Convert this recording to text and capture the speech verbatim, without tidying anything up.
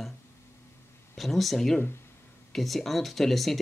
Prenons au sérieux. Que tu sais, entre t'as le Saint.